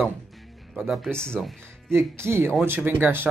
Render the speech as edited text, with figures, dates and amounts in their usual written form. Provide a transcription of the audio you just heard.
Para dar precisão. E aqui, onde vai encaixar.